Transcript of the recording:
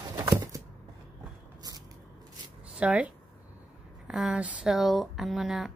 Sorry. So I'm gonna